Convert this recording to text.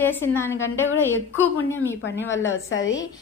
చేసిన దానికంటే కూడా ఎక్కువ పుణ్యం ఈ పని వల్ల వస్తుంది.